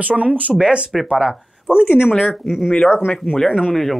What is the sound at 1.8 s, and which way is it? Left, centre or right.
Speech, left.